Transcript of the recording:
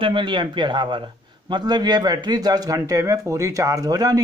Milli ampere hour, मतलब ये battery 10 घंटे में पूरी चार्ज हो जानी।